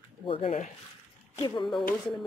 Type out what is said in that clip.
We're going to give them those in a minute.